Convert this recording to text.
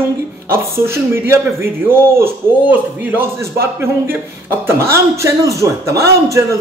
होंगी। अब social media पे videos, post, vlogs इस बात पे होंगे। अब तमाम चैनल्स जो हैं, तमाम चैनल्स।